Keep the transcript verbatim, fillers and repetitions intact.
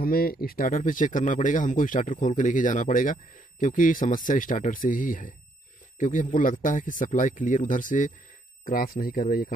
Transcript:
हमें स्टार्टर पे चेक करना पड़ेगा, हमको स्टार्टर खोल के लेके जाना पड़ेगा, क्योंकि समस्या स्टार्टर से ही है, क्योंकि हमको लगता है कि सप्लाई क्लियर उधर से क्रॉस नहीं कर रही है।